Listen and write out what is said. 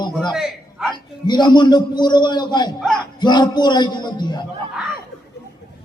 हिला म्हणलं पोरं बाळ काय, चार पोर आहे ती म्हणते.